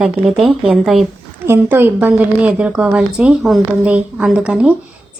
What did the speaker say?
తగిలితే ఎంతో ఎంతో ఇబ్బందుల్ని ఎదుర్కోవాల్సి ఉంటుంది. అందుకని.